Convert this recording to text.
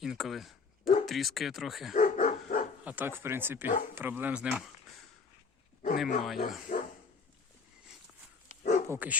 Інколи тріскає трохи, а так, в принципі, проблем з ним немає. Поки.